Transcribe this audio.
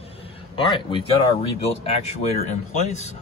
All right, we've got our rebuilt actuator in place.